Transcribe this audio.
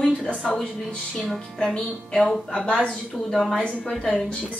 Muito da saúde do intestino, que pra mim é a base de tudo, é o mais importante.